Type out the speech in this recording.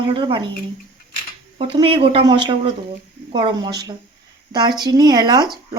মশলাটা বানিয়ে নিই। প্রথমে এই গোটা মশলাগুলো দেবো, গরম মশলা, দারচিনি, এলাচ।